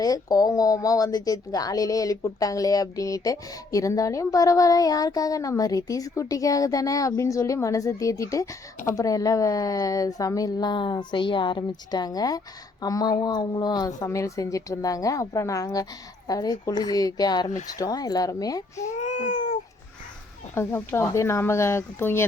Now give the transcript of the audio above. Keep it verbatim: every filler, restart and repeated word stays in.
கோவம் கோவமாக வந்துச்சு, காலையிலே எழுப்பி விட்டாங்களே அப்படின்ட்டு. இருந்தாலும் பரவாயில்ல, யாருக்காக, நம்ம ரித்தீஷ் குட்டிக்காக தானே அப்படின்னு சொல்லி மனசை தேற்றிட்டு அப்புறம் எல்லாம் சமையல்லாம் செய்ய ஆரம்பிச்சிட்டாங்க. அம்மாவும் அவங்களும் சமையல் செஞ்சிட்ருந்தாங்க. அப்புறம் நாங்கள் அப்படியே குளிக்க ஆரம்பிச்சிட்டோம் எல்லாருமே. அதுக்கப்புறம் அப்படியே நாம் தூங்கி.